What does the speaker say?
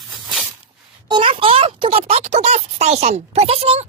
Enough air to get back to gas station. Positioning.